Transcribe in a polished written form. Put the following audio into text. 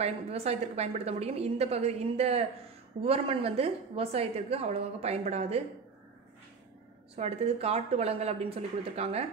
விவசாயத்திற்கு பயன்படுத்த முடியும். இந்த உவர்மண் வந்து விவசாயத்திற்கு அவ்வளவாக பயன்படாது. ஸோ அடுத்தது காட்டு வளங்கள் அப்படின்னு சொல்லி கொடுத்துருக்காங்க.